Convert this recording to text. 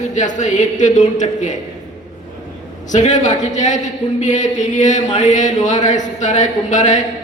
जास्त 1 ते 2% आहे. सगळे बाकीचे आहे ते कुणबी आहे, तेली आहे, माळी आहे, लोहार आहे, सुतार आहे, कुंभार आहे.